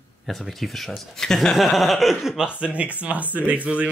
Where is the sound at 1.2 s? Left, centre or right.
Centre.